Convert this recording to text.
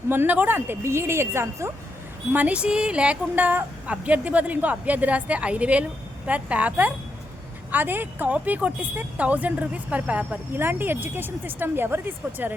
మొన్న కూడా అంతే, బీఈడి ఎగ్జామ్స్ మనిషి లేకుండా అభ్యర్థి బదులు ఇంకో అభ్యర్థి రాస్తే 5,000 పర్ పేపర్, అదే కాపీ కొట్టిస్తే 1000 rupees per paper. ఇలాంటి ఎడ్యుకేషన్ సిస్టమ్ ఎవరు తీసుకొచ్చారండి?